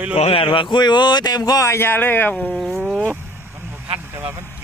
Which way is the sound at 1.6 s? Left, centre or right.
Left.